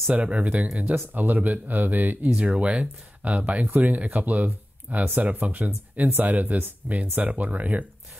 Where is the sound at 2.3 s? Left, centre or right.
Right.